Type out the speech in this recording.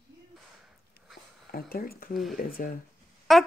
Our third clue is a